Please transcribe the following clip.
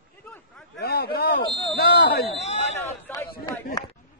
Ja, bravo! Nein!